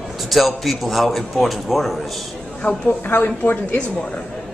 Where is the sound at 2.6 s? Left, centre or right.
Left.